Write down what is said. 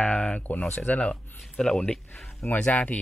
của nó sẽ rất là ổn định. Ngoài ra thì.